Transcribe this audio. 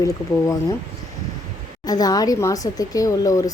கோவிலுக்கு போவாங்க. அது ஆடி மாதத்துக்கே உள்ள ஒரு.